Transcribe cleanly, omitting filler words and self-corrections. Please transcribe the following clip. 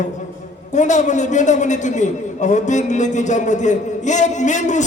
कोंडा म्हणे, बेंडा म्हणे तुम्ही. अहो, बेंडले त्याच्यामध्ये एक मेंढू.